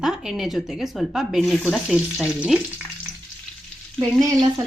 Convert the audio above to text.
ಎಣ್ಣೆ ಜೊತೆಗೆ ಸ್ವಲ್ಪ ಬೆಣ್ಣೆ ಕೂಡ ಸೇರಿಸ್ತಾ ಇದ್ದೀನಿ. ಬೆಣ್ಣೆ ಎಲ್ಲ ಸ್ವಲ್ಪ.